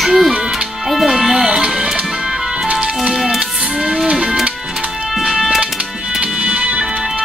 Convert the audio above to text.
Tree. I don't know. Oh yeah, tree.